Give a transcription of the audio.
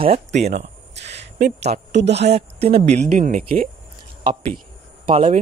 10ක් තියෙනවා. මේ තට්ටු 10ක් තියෙන බිල්ඩින් එකේ අපි පළවෙනි.